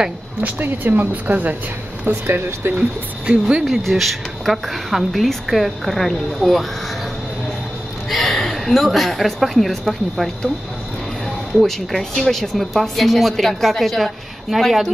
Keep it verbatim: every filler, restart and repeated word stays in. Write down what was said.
Тань, ну что я тебе могу сказать? Ну скажи что-нибудь. Ты выглядишь как английская королева. О! Ну, да, распахни, распахни пальто. Очень красиво. Сейчас мы посмотрим, как это нарядно.